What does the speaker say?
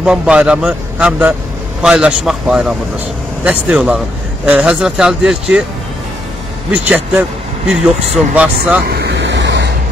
Qurban Bayramı həm də paylaşmaq bayramıdır. Dəstək olağın. Həzrət Əli deyir ki, bir kənddə bir yoxsul varsa,